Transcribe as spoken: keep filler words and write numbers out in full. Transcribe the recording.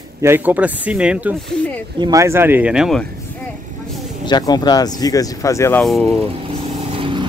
E aí compra cimento, cimento e mais areia, né, amor? É, mais areia. Já compra as vigas de fazer lá o...